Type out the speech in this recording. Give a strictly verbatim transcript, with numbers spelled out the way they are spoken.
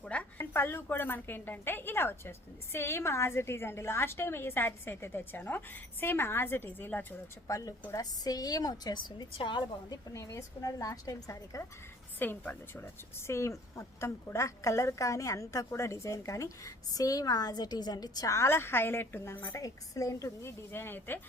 కూడా. అండ్ పళ్ళు కూడా మనకి ఏంటంటే ఇలా వచ్చేస్తుంది. Same as it is అండి. లాస్ట్ టైం ఏ శారీస్ అయితే తెచ్చానో same as it is. ఇలా చూడొచ్చు, పళ్ళు కూడా సేమ్ వచ్చేస్తుంది. చాలా బాగుంది. ఇప్పుడు నేను వేసుకున్నది లాస్ట్ టైం శారీ కదా, సేమ్ పళ్ళు చూడొచ్చు. సేమ్ మొత్తం కూడా కలర్ కానీ అంతా కూడా డిజైన్ కానీ same as it is అండి. చాలా హైలైట్ ఉందన్నమాట. ఎక్సలెంట్ ఉంది డిజైన్ అయితే.